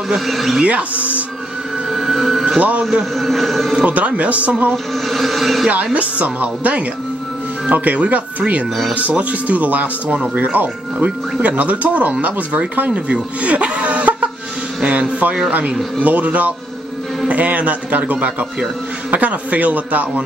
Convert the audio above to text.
Yes! Plug. Oh, did I miss somehow? Yeah, I missed somehow. Dang it. Okay, we got three in there, so let's just do the last one over here. Oh, we got another totem. That was very kind of you. And fire, I mean, load it up. And that gotta go back up here. I kind of failed at that one.